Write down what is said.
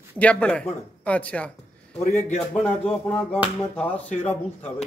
Gabon है। अच्छा। और ये गैबन है जो अपना गांव में था, शेरा बुल था भाई।